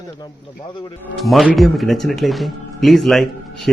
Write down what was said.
నా బాధ కూడా. మా వీడియో మీకు నచ్చినట్లయితే ప్లీజ్ లైక్, share.